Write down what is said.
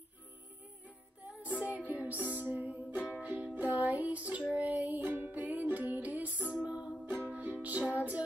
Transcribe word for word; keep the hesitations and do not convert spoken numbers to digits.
Hear the Savior say, thy strength indeed is small. Child.